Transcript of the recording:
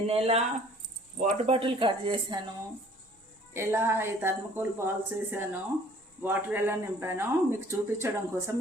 నేను ఎలా water bottle cut చేశాను, ఎలా ఈ థర్మకోల్ బాల్స్ వేసాను, వాటర్ ఎలా నింపానో మీకు చూపించడం కోసం.